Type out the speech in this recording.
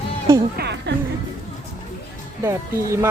แดดดีมาก